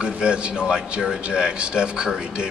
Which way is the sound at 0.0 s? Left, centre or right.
Right.